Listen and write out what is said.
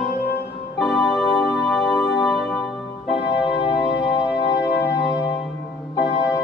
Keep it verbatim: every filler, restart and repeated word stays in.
(no speech)